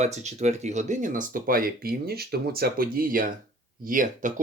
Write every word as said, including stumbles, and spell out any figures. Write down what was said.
двадцять четвертій годині наступає північ, тому ця подія є такою.